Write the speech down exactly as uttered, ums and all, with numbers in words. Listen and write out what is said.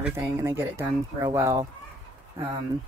Everything, and they get it done real well. Um,